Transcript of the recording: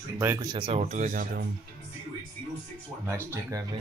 भाई कुछ ऐसा होटल है जहाँ पे हम नाइट स्टे कर रहे हैं।